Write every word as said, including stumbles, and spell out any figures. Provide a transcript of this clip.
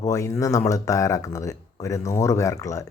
അപ്പോൾ ഇന്ന് നമ്മൾ തയ്യാറാക്കുന്നത് ഒരു നൂറ് പേർക്കുള്ള.